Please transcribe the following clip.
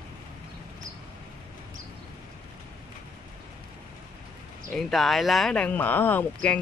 Hiện tại lá đang mở hơn một gang.